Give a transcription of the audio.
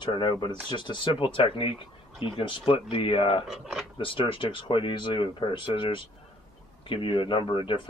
Turn out, but it's just a simple technique. You can split the stir sticks quite easily with a pair of scissors. Give you a number of different